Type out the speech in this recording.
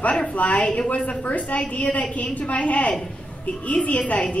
Butterfly, it was the first idea that came to my head. The easiest idea.